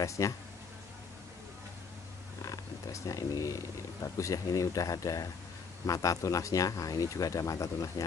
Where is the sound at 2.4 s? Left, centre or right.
Left.